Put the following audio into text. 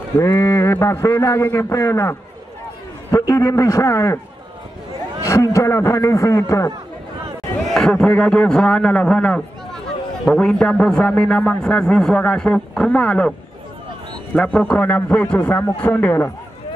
Bavela ke ngempela the Eden Richard shintsha laphana izinto, hlupheka kuyezwana laphana okuyintambo zami nami angisazizwa kahle. Khumalo lapho khona mfethu, zama ukusondela.